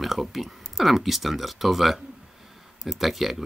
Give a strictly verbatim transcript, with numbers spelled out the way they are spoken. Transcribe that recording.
Hobby. Ramki standardowe, takie jak